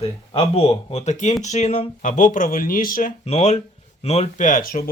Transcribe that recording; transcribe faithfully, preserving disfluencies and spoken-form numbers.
Або отаким чином, або правильніше нуль нуль п'ять, щоб